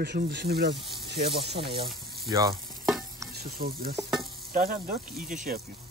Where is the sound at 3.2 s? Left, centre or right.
Centre.